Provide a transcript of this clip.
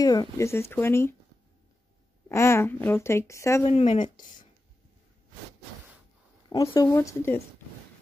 Here, this is 20. Ah, it'll take 7 minutes. Also, what's this?